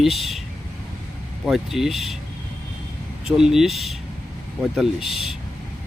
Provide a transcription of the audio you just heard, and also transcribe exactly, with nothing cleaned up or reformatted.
বিশ, পঁয়ত্রিশ, চল্লিশ, পঁয়তাল্লিশ।